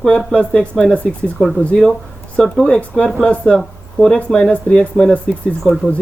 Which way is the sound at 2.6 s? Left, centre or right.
Left.